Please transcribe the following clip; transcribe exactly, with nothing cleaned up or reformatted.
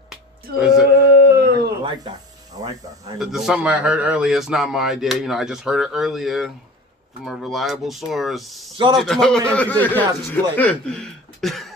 Is it? I like that. I like that. I ain't It's something I heard earlier. It's not my idea. You know, I just heard it earlier from a reliable source. Shout out to my man D J Cassius Clay.